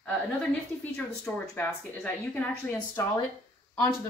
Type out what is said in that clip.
Another nifty feature of the storage basket is that you can actually install it onto the